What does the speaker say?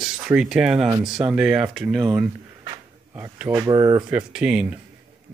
It's 3:10 on Sunday afternoon, October 15.